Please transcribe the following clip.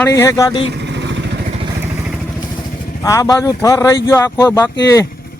છે ગાડી. આ બાજુ થર રહી ગયો આખો, બાકી.